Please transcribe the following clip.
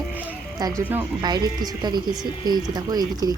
তার জন্য বাইরে কিছুটা রেখেছি। এই যে দেখো এইদিকে।